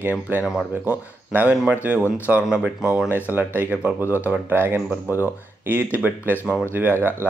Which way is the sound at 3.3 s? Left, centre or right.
Right.